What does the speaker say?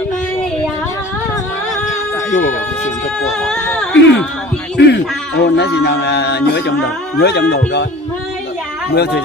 Ôn nó gì nào là nhớ trong đầu, nhớ trong đầu thôi. Mưa thì.